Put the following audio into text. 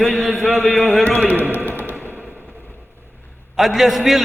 Сьогодні назвали його героєм. А для сміливих.